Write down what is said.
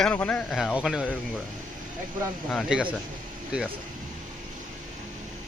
দেখেন ওখানে, হ্যাঁ ওখানে এরকম করে। হ্যাঁ ঠিক আছে, ঠিক আছে।